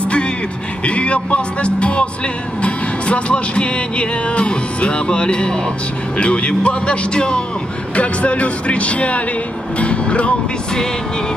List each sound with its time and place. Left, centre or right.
0.8 s speech: left